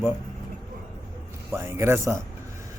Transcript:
ഭയങ്കര രസമാണ്.